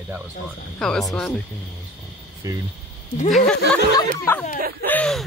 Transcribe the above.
That was fun. That was fun. Food.